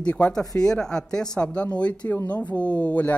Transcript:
De quarta-feira até sábado à noite eu não vou olhar.